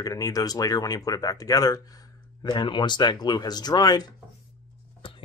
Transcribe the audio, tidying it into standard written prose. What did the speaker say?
You're going to need those later when you put it back together. Then once that glue has dried,